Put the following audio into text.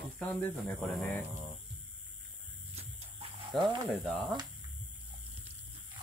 悲惨ですね、これね。誰だ？